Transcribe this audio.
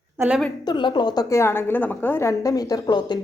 നല്ല വിട്ടുള്ള ക്ലോത്തൊക്കെ ആണെങ്കിൽ നമുക്ക് 2 മീറ്റർ ക്ലോത്തിന്റെ